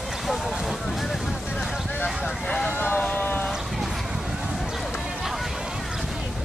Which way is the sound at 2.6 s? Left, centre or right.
Left.